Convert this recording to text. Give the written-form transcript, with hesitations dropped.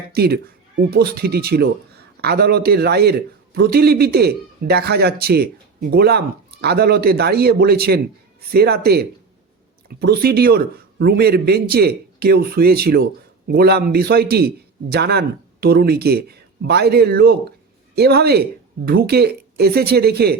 ব্যক্তির উপস্থিতি ছিল। আদালতের রায়ের প্রতিলিপিতে দেখা যাচ্ছে, গোলাম আদালতে দাঁড়িয়ে বলেছেন, সে রাতে প্রসিডিওর রুমের বেঞ্চে কেউ শুয়েছিল। গোলাম বিষয়টি জানান তরুণীকে। বাইরের লোক এভাবে ঢুকে এসেছে দেখে।